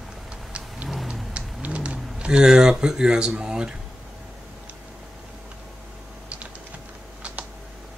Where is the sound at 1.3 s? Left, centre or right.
Right.